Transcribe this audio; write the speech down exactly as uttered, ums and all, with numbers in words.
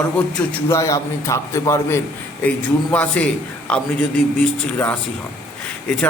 সর্বোচ্চ চূড়ায় আপনি থাকতে পারবেন এই জুন মাসে আপনি যদি বৃশ্চিক রাশি হন। এছাড়া।